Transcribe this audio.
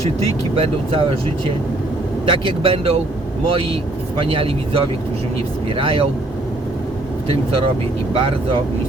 Krytyki będą całe życie, tak jak będą moi wspaniali widzowie, którzy mnie wspierają w tym, co robię, i bardzo mi